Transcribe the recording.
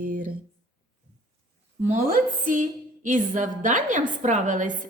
Молодці! Із завданням справились.